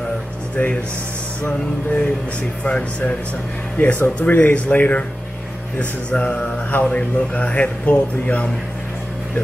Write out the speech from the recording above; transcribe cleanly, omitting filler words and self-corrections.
Today is Sunday. Let me see, Friday, Saturday, Sunday. Yeah, so 3 days later, this is how they look. I had to pull the